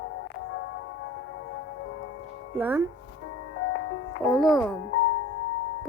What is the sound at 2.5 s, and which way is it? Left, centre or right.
Speech, centre.